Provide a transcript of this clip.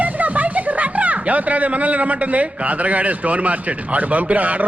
ఎవత్రాదే మనల్ని రమ్మంటుంది? కాదరగాడే స్టోన్ మార్చాడు. ఆడు పంపిన ఆర్డర్.